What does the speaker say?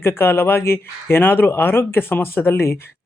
ದೀರ್ಘಕಾಲವಾಗಿ ಏನಾದರೂ ಆರೋಗ್ಯ ಸಮಸ್ಯೆದಲ್ಲಿ.